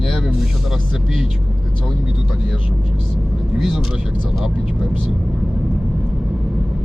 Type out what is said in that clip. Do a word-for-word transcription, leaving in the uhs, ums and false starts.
Nie wiem, mi się teraz chce pić, kurde, co oni mi tu tak jeżdżą wszyscy, kurde. Nie widzą, że się chce napić Pepsi, kurwa.